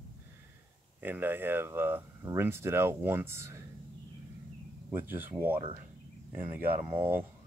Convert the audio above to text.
And I have rinsed it out once with just water, and I got them all.